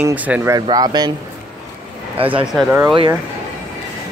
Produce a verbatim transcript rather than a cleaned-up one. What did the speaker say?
And Red Robin, as I said earlier.